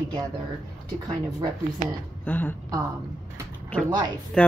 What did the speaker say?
Together to kind of represent her life.